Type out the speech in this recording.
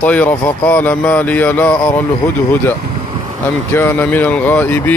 الطير فقال ما لي لا أرى الهدهد أم كان من الغائبين.